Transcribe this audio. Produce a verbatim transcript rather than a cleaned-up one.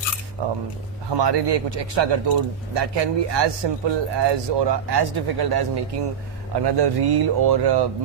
um, हमारे लिए कुछ एक्स्ट्रा करते हो। That can be as simple as or as difficult as making another reel और।